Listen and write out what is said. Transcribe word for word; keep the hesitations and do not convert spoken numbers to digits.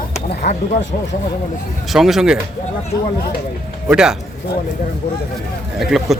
মানে হাট ঢোকার সঙ্গে সঙ্গে নিচ্ছি। সঙ্গে সঙ্গে। এক লাখ চৌয়াল্লিশ এটা ভাই। ওটা চৌয়াল্লিশ, দেখেন গরু দেখেন। এক লক্ষ।